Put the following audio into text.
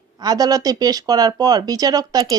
আদালতে পেশ করার পর বিচারক তাকে